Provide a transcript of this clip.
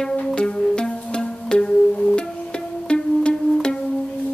(no speech)